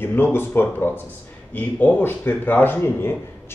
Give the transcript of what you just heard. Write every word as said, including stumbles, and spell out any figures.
Je mnogo spor proces. I ovo što je pražnjenje će